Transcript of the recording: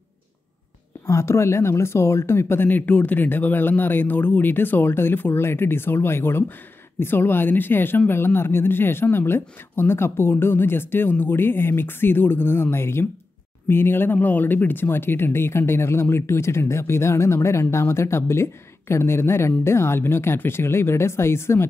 മാത്രമല്ല നമ്മൾ സോൾട്ടും ഇപ്പോൾ തന്നെ ഇട്ട് കൊടുത്തിട്ടുണ്ട്. അപ്പോൾ വെള്ളം നിറയുന്നതോട് കൂടിയിട്ട് സോൾട്ട് അതിൽ ഫുള്ളായിട്ട് ഡിസോൾവ് ആയിക്കോളും. ഡിസോൾവ് ആയതിനു ശേഷം, വെള്ളം നിറഞ്ഞതിന് ശേഷം നമ്മൾ ഒന്ന് കപ്പ് കൊണ്ട് ഒന്ന് ജസ്റ്റ് ഒന്നുകൂടി മിക്സ് ചെയ്ത് കൊടുക്കുന്നത് നന്നായിരിക്കും. മീനുകളെ നമ്മൾ ഓൾറെഡി പിടിച്ച് മാറ്റിയിട്ടുണ്ട്. ഈ കണ്ടെയ്നറിൽ നമ്മൾ ഇട്ട് വെച്ചിട്ടുണ്ട്. അപ്പോൾ ഇതാണ് നമ്മുടെ രണ്ടാമത്തെ ടബിൽ കിടന്നിരുന്ന രണ്ട് ആൽബിനോ കാറ്റ്ഫിഷുകൾ. ഇവരുടെ സൈസ്